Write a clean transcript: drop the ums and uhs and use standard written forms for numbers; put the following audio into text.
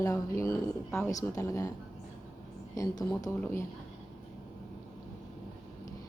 Yung pawis mo talaga. Yan, tumutulo yan.